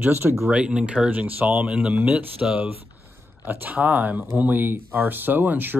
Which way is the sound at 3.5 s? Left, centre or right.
Right.